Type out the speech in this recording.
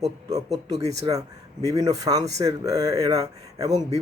পর্তুগিজরা, বিভিন্ন ফ্রান্সের এরা এবং।